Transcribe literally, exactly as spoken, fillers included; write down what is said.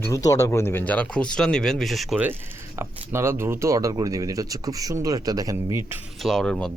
দ্রুত অর্ডার করে নেবেন। যারা খুচরা নেবেন বিশেষ করে, আপনারা দ্রুত অর্ডার করে নেবেন। এটা হচ্ছে খুব সুন্দর একটা দেখেন মিট ফ্লাওয়ারের মধ্যে।